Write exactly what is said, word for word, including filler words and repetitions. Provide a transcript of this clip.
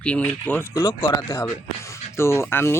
কৃমির কোর্সগুলো করাতে হবে। তো আমি।